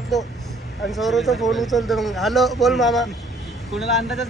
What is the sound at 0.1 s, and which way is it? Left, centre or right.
A man's voice, centre.